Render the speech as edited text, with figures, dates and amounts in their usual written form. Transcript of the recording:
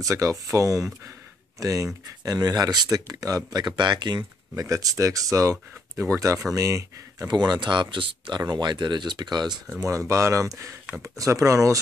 It's like a foam thing, and it had a stick, like a backing, like that sticks, so it worked out for me. I put one on top, just I don't know why I did it, just because, and one on the bottom. So I put on all the